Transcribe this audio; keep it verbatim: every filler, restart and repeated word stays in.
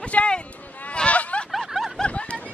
Shane!